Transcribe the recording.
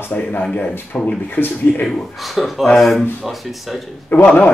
8 or 9 games, probably because of you. Well, nice of you to say, James. Well, no,